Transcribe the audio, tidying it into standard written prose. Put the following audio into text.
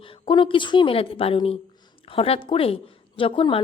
কোনো কিছুই মেলাতে পারোনি। হঠাৎ করে যখন।